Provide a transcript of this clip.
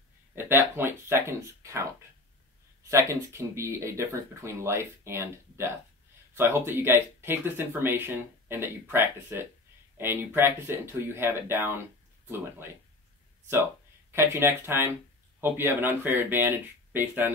At that point, seconds count. Seconds can be a difference between life and death. So I hope that you guys take this information and that you practice it, and you practice it until you have it down fluently. So, catch you next time. Hope you have an unfair advantage based on